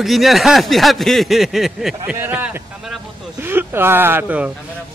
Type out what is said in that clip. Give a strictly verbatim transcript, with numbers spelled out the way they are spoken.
Beginian hati-hati. Kamera, kamera putus. Wah, tuh. Kamera.